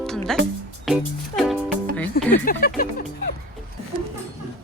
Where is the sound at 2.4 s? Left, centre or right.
Left.